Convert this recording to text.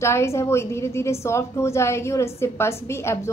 स्टाइज है वो धीरे धीरे सॉफ्ट हो जाएगी और इससे पस भी एब्जॉर्ब।